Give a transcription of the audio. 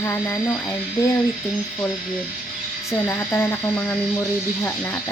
No, I'm very thankful gyud. So naa tanan akong mga memory diha, naa.